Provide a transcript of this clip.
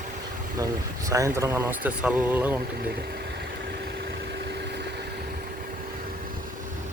సాయంత్రం కానీ వస్తే చల్లగా ఉంటుంది ఇది.